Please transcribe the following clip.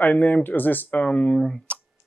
I named this.